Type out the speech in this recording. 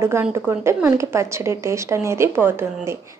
అడుగంటుకుంటే మనకి పచ్చడి టేస్ట్ అనేది పోతుంది.